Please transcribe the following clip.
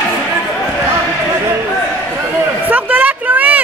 Sors de là, Chloé.